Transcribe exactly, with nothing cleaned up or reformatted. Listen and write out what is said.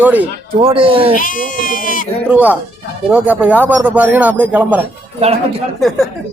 ஜோடி? ஜோடி. எட்டு ரூபா. சரி, ஓகே. அப்போ வியாபாரத்தை பாருங்க, நான் அப்படியே கிளம்புறேன்.